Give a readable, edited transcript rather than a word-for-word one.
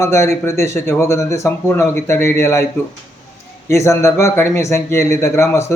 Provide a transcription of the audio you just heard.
ಕಾಮಗಾರಿ ಪ್ರದೇಶಕ್ಕೆ ಹೋಗದಂತೆ ಸಂಪೂರ್ಣವಾಗಿ ತಡೆ ಹಿಡಿಯಲಾಯಿತು. ಈ ಸಂದರ್ಭ ಕಡಿಮೆ ಸಂಖ್ಯೆಯಲ್ಲಿದ್ದ ಗ್ರಾಮಸ್ಥರು.